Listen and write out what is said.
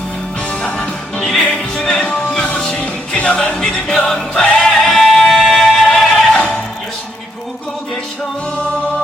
우리를 비추는 눈부신 그녀만 믿으면 돼. 예수님이 보고 계셔.